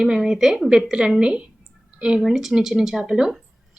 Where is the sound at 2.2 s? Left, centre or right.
Centre.